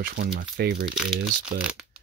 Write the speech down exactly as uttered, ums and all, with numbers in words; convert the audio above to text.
Which one my favorite is, but.